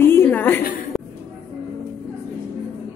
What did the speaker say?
Ирина.